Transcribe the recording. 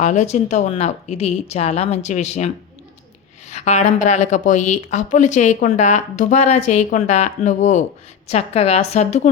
ఆలోచనతో ఉన్నావు. ఇది చాలా మంచి విషయం. ఆడంబరాలకు పోయి అప్పులు చేయకుండా, దుబారా చేయకుండా నువ్వు చక్కగా.